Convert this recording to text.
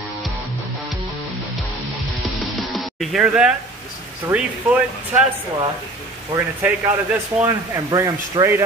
You hear that? 3-foot Tesla. We're gonna take out of this one and bring them straight